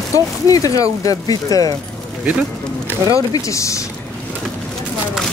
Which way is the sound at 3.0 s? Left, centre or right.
Left.